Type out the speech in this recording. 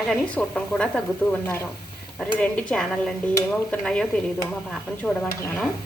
కానీ చూడటం కూడా తగ్గుతూ ఉన్నారు. మరి రెండు ఛానళ్ళు అండి, ఏమవుతున్నాయో తెలియదు. మా పాపను చూడమంటున్నాను.